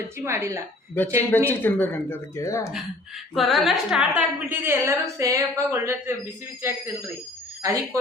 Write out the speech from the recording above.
ಬಜ್ಜಿ ಮಾಡಿಲ್ಲ. ಬೆಚ್ಚಗೆ ಬೆಚ್ಚಗೆ ತಿನ್ಬೇಕಂತೆ ಅದಕ್ಕೆ. ಕೊರೋನಾ ಸ್ಟಾರ್ಟ್ ಆಗ್ಬಿಟ್ಟಿದೆ, ಎಲ್ಲರೂ ಸೇಫಾಗಿ ಒಳ್ಳೆ ಬಿಸಿ ಬಿಸಿಯಾಗಿ ತಿನ್ರಿ ಅದಕ್ಕೆ.